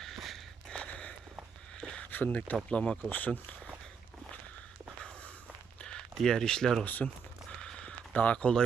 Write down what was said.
Fındık toplamak olsun, diğer işler olsun, daha kolay.